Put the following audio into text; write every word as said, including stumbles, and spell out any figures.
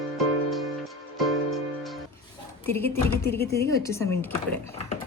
తిరిగి తిరిగి తిరిగి తిరిగి వచ్చేసాం ఇంటికి ఇప్పుడే.